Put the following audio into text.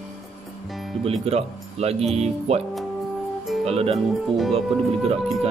Dia boleh gerak lagi kuat. Kalau dalam lumpur ke apa, dia boleh gerak kiri kanan.